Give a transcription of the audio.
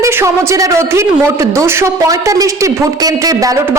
সমজেলার অধীন মোট 245টি ভোট কেন্দ্রের ব্যালট।